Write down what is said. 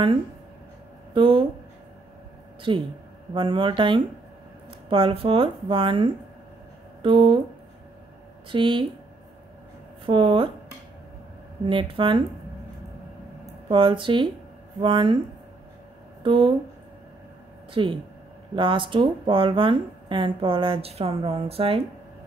1, 2, 3. One more time. Purl 4, 1, 2, 3, 4, knit 1, purl 3, 1, 2, 3. Last 2, purl 1 and purl edge from wrong side.